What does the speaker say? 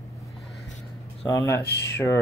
So I'm not sure.